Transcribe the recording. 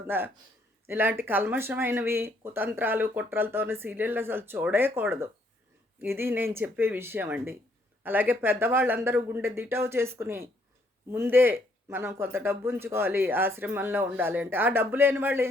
ఇలాంటి కల్మషమైనవి కుతంత్రాలు కుట్రలతోని సీరియళ్ళు అసలు చూడకూడదు. ఇది నేను చెప్పే విషయం అండి. అలాగే పెద్దవాళ్ళందరూ గుండె దిటవు చేసుకుని ముందే మనం కొంత డబ్బు ఉంచుకోవాలి, ఆశ్రమంలో ఉండాలి అంటే. ఆ డబ్బు లేని వాళ్ళు ఏం